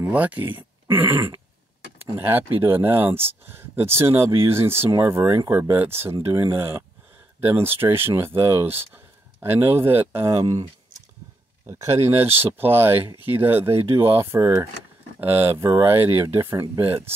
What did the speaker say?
Lucky and happy to announce that soon I'll be using some more Virenquer bits and doing a demonstration with those. I know that the Cutting Edge Supply, they do offer a variety of different bits.